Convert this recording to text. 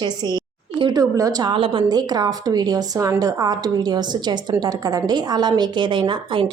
చేసి యూట్యూబ్లో చాలామంది craft videos and art videos చేస్తుంటారు కదండి. అలా మీకు ఏదైనా.